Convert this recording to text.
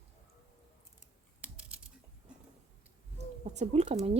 А цибулька мені.